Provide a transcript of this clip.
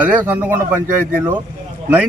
అదే సండ్రకొండ పంచాయతీలో 9.